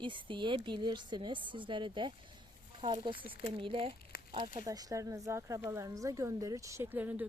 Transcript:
isteyebilirsiniz. Sizlere de kargo sistemiyle arkadaşlarınıza, akrabalarınıza gönderir. Çiçeklerini.